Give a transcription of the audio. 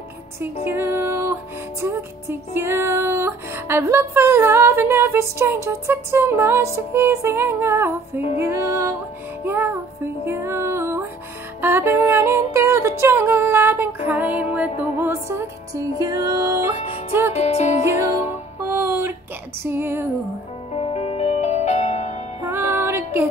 Get to you, to get to you. I've looked for love in every stranger, took too much, too easily anger, all for you, yeah, all for you. I've been running through the jungle, I've been crying with the wolves to get to you, to get to you, to get to you, oh, to get.